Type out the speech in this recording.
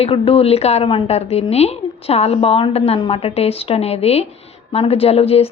గుడ్డు ఉల్లికారం అంటారు దీన్ని. చాలా బాగుంటుంది అనమాట టేస్ట్ అనేది. మనకు జలుబు చేసిన.